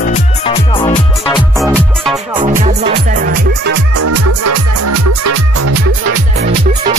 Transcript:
Nadwasarai.